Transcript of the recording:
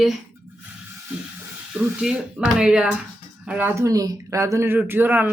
রুটি বানাইরা, রাঁধুনি রাঁধুনি রুটিও রান্না।